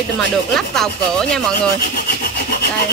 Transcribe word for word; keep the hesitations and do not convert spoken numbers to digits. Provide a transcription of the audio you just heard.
Mà được lắp vào cửa nha mọi người. Đây.